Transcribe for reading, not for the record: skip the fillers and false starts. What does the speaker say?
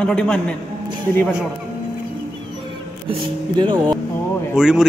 മന്നൻ ദിലീപേട്ടനോട്. ഒഴിമുറി.